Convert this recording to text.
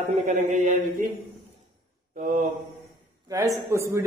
में करेंगे यह विकी। तो गाइस उस वीडियो।